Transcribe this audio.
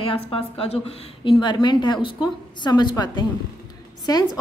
आसपास का जो इन्वायरमेंट है उसको समझ पाते हैं। सेंस।